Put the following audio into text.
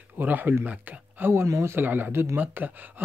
وراحوا لمكة. أول ما وصل على حدود مكة.